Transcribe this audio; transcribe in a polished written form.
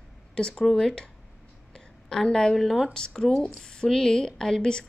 to screw it, and I will not screw fully. I'll be